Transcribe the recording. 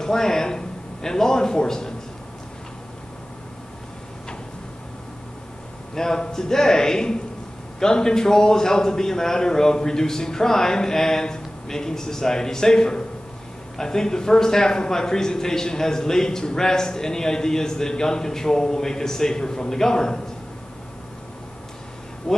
Klan and law enforcement. Now, today, gun control is held to be a matter of reducing crime and making society safer. I think the first half of my presentation has laid to rest any ideas that gun control will make us safer from the government.